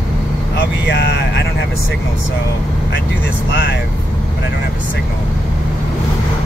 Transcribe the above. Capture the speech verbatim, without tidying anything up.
I'll be, uh, I don't have a signal, so I do this live, but I don't have a signal.